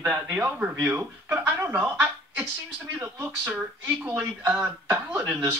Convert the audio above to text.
That in the overview, but I don't know. It seems to me that looks are equally valid in this.